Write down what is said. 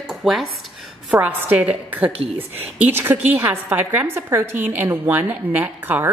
Quest Frosted Cookies. Each cookie has 5 grams of protein and 1 net carb.